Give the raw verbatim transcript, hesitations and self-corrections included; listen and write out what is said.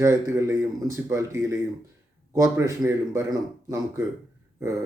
പഞ്ചായത്തുകളിലെയും മുനിസിപ്പാലിറ്റിയിലെയും കോർപ്പറേഷനിലെയും ഭരണം നമുക്ക്.